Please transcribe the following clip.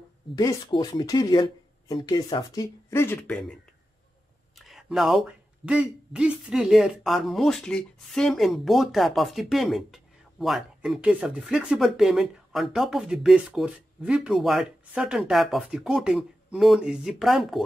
base course material in case of the rigid pavement. Now, these three layers are mostly same in both type of the pavement, while in case of the flexible pavement, on top of the base course we provide certain type of the coating known as the prime coat.